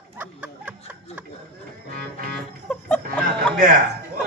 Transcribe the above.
என்ன தம்பி?